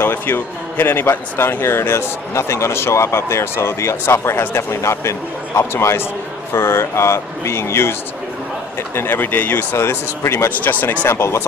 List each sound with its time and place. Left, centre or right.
0.0 s a man's voice: left
5.7 s speech: left
8.9 s speech: left
9.8 s speech: left
10.6 s speech: left
11.1 s speech: left